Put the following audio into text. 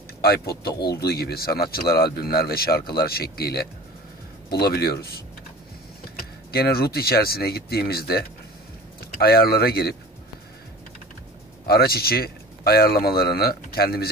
iPod'da olduğu gibi sanatçılar, albümler ve şarkılar şekliyle bulabiliyoruz. Gene route içerisine gittiğimizde ayarlara girip araç içi ayarlamalarını kendimize